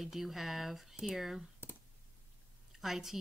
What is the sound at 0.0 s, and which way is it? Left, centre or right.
Speech, centre.